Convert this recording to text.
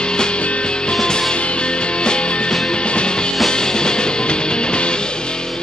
(no speech)